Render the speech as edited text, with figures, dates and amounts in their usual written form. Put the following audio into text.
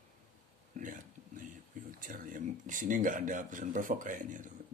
Lihat nih future ya, di sini nggak ada present perfect kayaknya tuh.